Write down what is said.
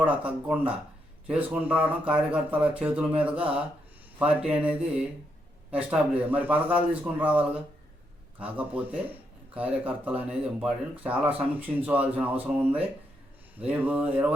కూడా తగ్గకుండా చేసుకుంటూ రావడం, కార్యకర్తల చేతుల మీదుగా పార్టీ అనేది ఎస్టాబ్లిష్. మరి పథకాలు తీసుకుని రావాలిగా. కాకపోతే కార్యకర్తలు అనేది ఇంపార్టెంట్. చాలా సమీక్షించుకోవాల్సిన అవసరం ఉంది. రేపు 20.